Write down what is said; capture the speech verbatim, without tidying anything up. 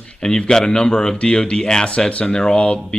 And you've got a number of D O D assets, and they're all